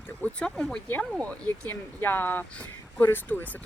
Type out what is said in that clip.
У цьому моєму, яким я користуюся.